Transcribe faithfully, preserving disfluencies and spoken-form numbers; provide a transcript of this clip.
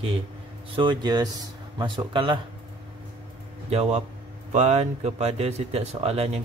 Okay, so just masukkanlah jawapan kepada setiap soalan yang.